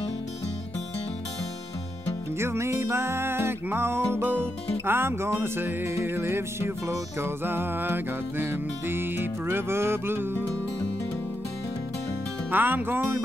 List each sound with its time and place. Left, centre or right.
2.3 s music: right
12.4 s music: right